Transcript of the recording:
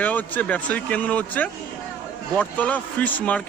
হচ্ছে ব্যবসায়িক কেন্দ্র হচ্ছে বটতলা ফিশ মার্কেট।